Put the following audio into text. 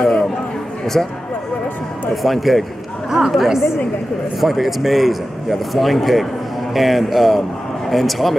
What's that? What restaurant? The Flying Pig. Oh, nice. I'm visiting Vancouver. The Flying Pig. It's amazing. Yeah, the Flying Pig. And Thomas.